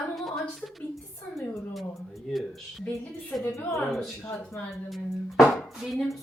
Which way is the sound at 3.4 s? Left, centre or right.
Left.